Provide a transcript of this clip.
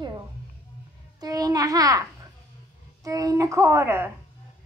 2, 3 1/2, 3 1/4.